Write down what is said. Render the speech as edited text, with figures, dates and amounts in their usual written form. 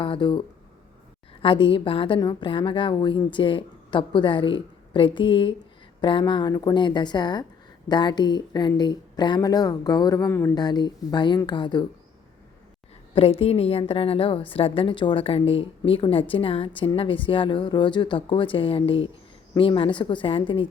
కాదు. అది బాధను ప్రేమగా ఊహించే తప్పుదారి. ప్రతి ప్రేమ అనుకునే దశ దాటి రండి. ప్రేమలో గౌరవం ఉండాలి, భయం కాదు. ప్రతి నియంత్రణలో శ్రద్ధను చూడకండి. మీకు నచ్చిన చిన్న విషయాలు రోజూ తక్కువ చేయండి. మీ మనసుకు శాంతిని.